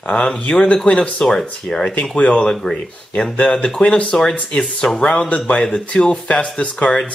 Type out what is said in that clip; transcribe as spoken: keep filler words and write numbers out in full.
Um, you're the Queen of Swords here. I think we all agree. And the, the Queen of Swords is surrounded by the two fastest cards.